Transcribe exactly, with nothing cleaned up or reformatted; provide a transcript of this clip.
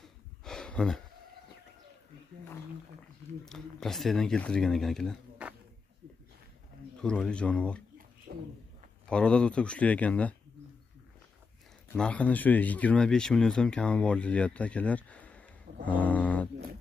Mana. Rossiyadan keltirilgan ekan akalar. To'rt oylik jonivor. Parodasi o'ta kuchli ekanda. Narxini shu yigirma besh million so'm kami bor deyilyapti akalar.